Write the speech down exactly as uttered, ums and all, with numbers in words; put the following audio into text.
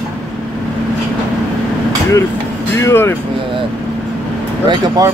Beautiful, beautiful. Look at that. Break apart.